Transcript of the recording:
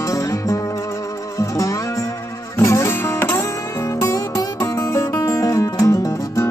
(no speech)